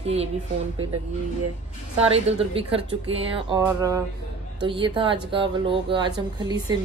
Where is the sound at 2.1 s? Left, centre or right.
Centre.